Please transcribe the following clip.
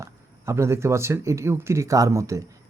আপনারা দেখতে পাচ্ছেন এটি উক্তিটি কার মতে?